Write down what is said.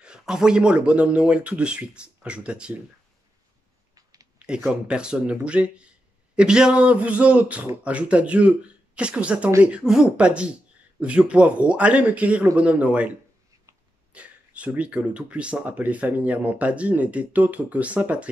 Envoyez-moi le bonhomme Noël tout de suite, ajouta-t-il. Et comme personne ne bougeait, Eh bien, vous autres, ajouta Dieu, qu'est-ce que vous attendez? Vous, Paddy, vieux poivreau, allez me quérir le bonhomme Noël. Celui que le Tout-Puissant appelait familièrement Paddy n'était autre que saint Patrick.